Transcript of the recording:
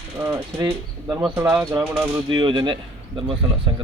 ಶ್ರೀ ಧರ್ಮಸ್ಥಳ ಗ್ರಾಮೀಣಾಭಿವೃದ್ಧಿ ಯೋಜನೆ, ಧರ್ಮಸ್ಥಳ ಸಂಘ.